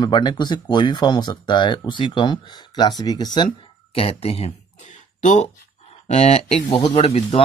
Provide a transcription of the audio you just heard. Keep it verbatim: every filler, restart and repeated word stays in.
पढ़ने को उसे कोई भी फॉर्म हो सकता है, उसी को हम क्लासिफिकेशन कहते हैं। तो एक बहुत बड़े विद्वान।